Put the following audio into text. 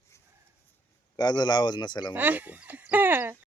का झाला आवाज नसायला माझा?